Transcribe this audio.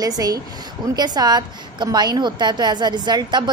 से ही उनके साथ कंबाइन होता है, तो as a result तब।